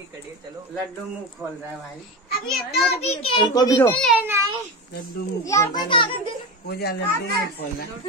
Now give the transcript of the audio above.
चलो लड्डू मुंह खोल रहा है भाई। अभी तो अभी केक भी तो लेना है। लड्डू मुंह खोल रहा है। पूजा लड्डू मुंह खोल रहा है।